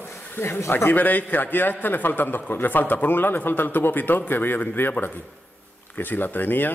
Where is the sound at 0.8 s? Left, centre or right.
Left.